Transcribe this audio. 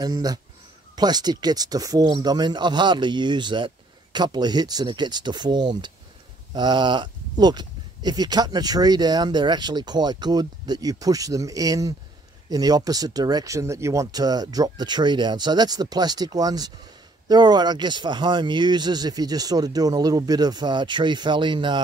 And the plastic gets deformed. I mean, I've hardly used that. Couple of hits and it gets deformed. Look, if you're cutting a tree down, they're actually quite good that you push them in the opposite direction that you want to drop the tree down. So that's the plastic ones. They're all right, I guess, for home users if you're just sort of doing a little bit of tree felling.